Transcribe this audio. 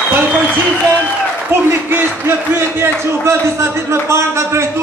Po i përgjigjem publikisht një pyetje që u bë disa ditë më parë nga drejtuesi.